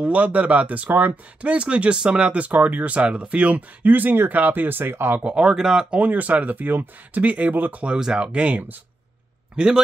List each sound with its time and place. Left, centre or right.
0.0 s speech: right
5.2 s speech: centre
5.9 s speech: right
7.8 s speech: centre
8.3 s speech: right
9.6 s speech: centre